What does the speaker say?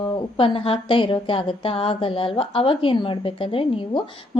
ಉಪ್ಪನ್ನು ಹಾಕ್ತಾ ಇರೋಕೆ ಆಗುತ್ತಾ? ಆಗಲ್ಲ ಅಲ್ವಾ? ಅವಾಗ ಏನು ಮಾಡಬೇಕಂದ್ರೆ ನೀವು.